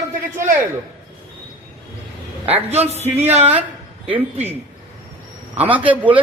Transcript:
থেকে চলে এলো। একজন সিনিয়র এমপি আমাকে বলে।